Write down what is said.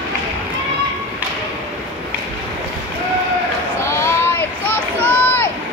Offside! It's offside!